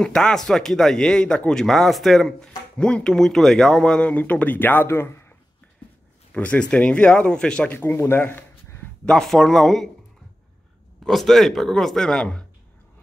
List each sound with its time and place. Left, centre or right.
0.0 s speech: centre
4.1 s speech: left
4.8 s speech: left
6.3 s speech: left
7.8 s speech: left
9.0 s speech: centre
11.1 s speech: centre